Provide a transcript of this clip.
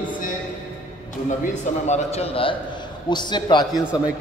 से जो नवीन समय हमारा चल रहा है उससे प्राचीन समय।